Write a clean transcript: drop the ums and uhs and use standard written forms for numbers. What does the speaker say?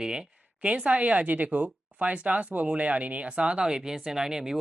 သေးတယ်။ King size အိပ်ရာကြီးတစ်ခု 5 star စားဖိုမှူးလက်ရာနေနေအစားအသောက်တွေပြင်ဆင်နိုင်တဲ့မီး။